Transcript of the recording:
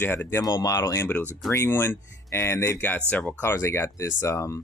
They had a demo model in, but it was a green one, and they've got several colors. They got this